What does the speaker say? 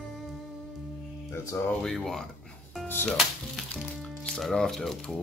That's all we want. So, start off though, pull.